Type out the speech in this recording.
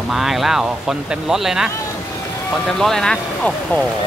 มาอีกแล้ว คนเต็มรถเลยนะ คนเต็มรถเลยนะ โอ้โห